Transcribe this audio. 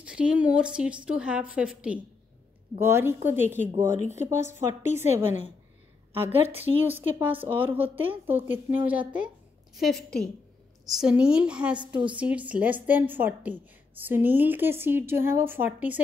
3 more seeds to have 50। Gauri को देखिए, गौरी के पास 47 है, अगर 3 उसके पास और होते तो कितने हो जाते? 50। Sunil has 2 seeds less than 40। Sunil के सीड जो है वो 40 से।